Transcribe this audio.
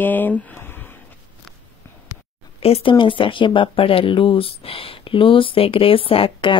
Este mensaje va para Luz. Luz, regresa a casa.